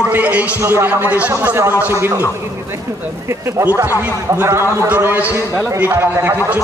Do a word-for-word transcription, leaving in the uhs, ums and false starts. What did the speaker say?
এই সুযোগে আমাদের সমস্ত দর্শকবৃন্দ উৎসাহী মুদ্রার মধ্যে রয়েছে এই খেলা দেখার জন্য।